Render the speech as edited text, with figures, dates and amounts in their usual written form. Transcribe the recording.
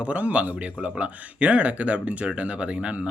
அப்புறம் வாங்க வீடியோக்குள்ள போகலாம். என்ன நடக்குது அப்படின்னு சொல்லிட்டு வந்து பார்த்தீங்கன்னா,